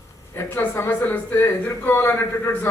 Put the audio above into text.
ఎట్లా సమస్యలు వస్తే ఎదుర్కోవాలనేటటువంటి.